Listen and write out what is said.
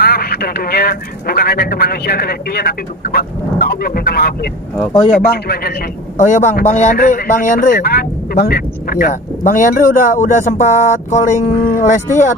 Tentunya bukan hanya ke manusia, ke Lestinya, tapi ke Allah minta maafnya. Oh iya Bang. Itu aja sih. Oh iya Bang, Bang Yandri, Bang Yandri. Bang, iya. Bang Yandri udah sempat calling Lesti.